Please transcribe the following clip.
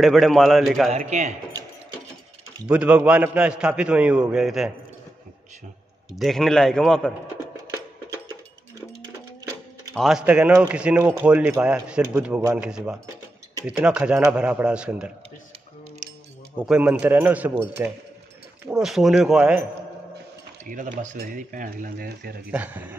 बड़े बड़े माला लेकर आए। बिहार के हैं। बुद्ध भगवान अपना स्थापित वहीं हो गए थे। अच्छा। देखने लायक है वहाँ पर। आज तक है ना वो किसी ने वो खोल नहीं पाया, सिर्फ बुद्ध भगवान के सिवा। इतना खजाना भरा पड़ा है उसके अंदर। वो कोई मंत्र है ना, उससे बोलते हैं। पूरा सोने का है। तेरा तो बस।